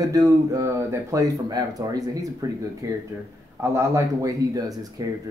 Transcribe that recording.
The dude that plays from Avatar, he's a pretty good character. I like the way he does his character.